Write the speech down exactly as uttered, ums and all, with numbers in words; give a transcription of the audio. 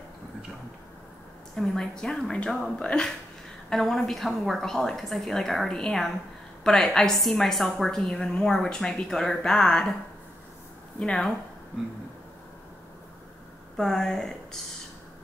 Your job. I mean, like, yeah, my job, but I don't want to become a workaholic because I feel like I already am. But I, I see myself working even more, which might be good or bad, you know? Mm-hmm. But.